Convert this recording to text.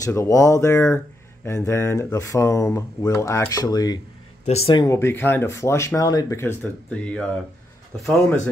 To the wall there, and then the foam will actually, this thing will be kind of flush mounted because the foam is